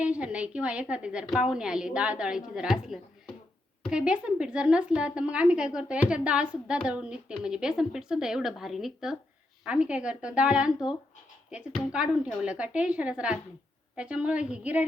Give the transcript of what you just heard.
Tension नाही. किंवा एखादे जर पाहुणे आले, डाळ दळायची जर असलं, काही बेसन पीठ जर नसलं तर मग आम्ही काय करतो, याच्यात डाळसुद्धा दळून निघते. म्हणजे बेसन पीठसुद्धा एवढं भारी निघतं. आम्ही काय करतो, डाळ आणतो, त्याच्यातून काढून ठेवलं का टेन्शनच राहत नाही. त्याच्यामुळं ही गिरण.